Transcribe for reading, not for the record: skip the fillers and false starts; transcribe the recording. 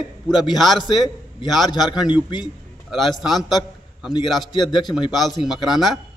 पूरा बिहार से, बिहार, झारखंड, यूपी, राजस्थान तक हमनी के राष्ट्रीय अध्यक्ष महिपाल सिंह मकराना।